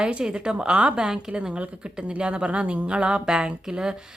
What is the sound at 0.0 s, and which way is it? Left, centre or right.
A woman's voice, right.